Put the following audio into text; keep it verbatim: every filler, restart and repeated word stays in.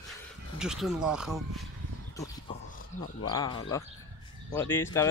Just in Larkhill Ducky Park. Oh, wow, look. What are these, Gavin?